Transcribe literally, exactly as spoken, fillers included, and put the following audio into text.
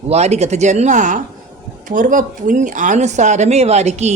వారి గత జన్మ పూర్వ పుణ్యానుసారమే వారికి.